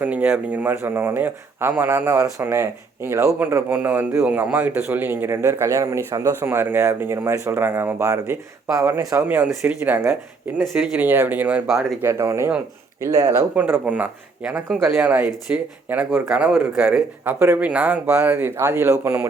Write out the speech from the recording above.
சொன்னீங்க அப்படிங்கிற மாதிரி சொன்ன உடனே, ஆமாம் நான் தான் வர சொன்னேன், நீங்கள் லவ் பண்ணுற பொண்ணை வந்து உங்கள் அம்மா கிட்ட சொல்லி நீங்கள் ரெண்டு பேரும் கல்யாணம் பண்ணி சந்தோஷமாக இருங்க அப்படிங்கிற மாதிரி சொல்கிறாங்க நம்ம பாரதி. உடனே சௌமியா வந்து சிரிக்கிறாங்க. என்ன சிரிக்கிறீங்க அப்படிங்கிற மாதிரி பாரதி கேட்ட உடனேயும், இல்லை லவ் பண்ணுற பொண்ணா, எனக்கும் கல்யாணம் ஆயிடுச்சு, எனக்கு ஒரு கணவர் இருக்கார், அப்புறம் எப்படி நான் பாரதி ஆதியை லவ் பண்ண முடியும்?